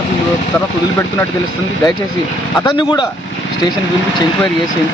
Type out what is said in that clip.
తర్వాత వదిలిపెడుతున్నట్టు తెలుస్తుంది. దయచేసి అతన్ని కూడా స్టేషన్ పిలిపించి ఎంక్వైరీ చేసి.